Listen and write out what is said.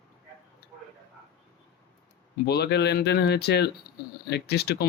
ব্লকের লেনদেন হয়েছে 31টি।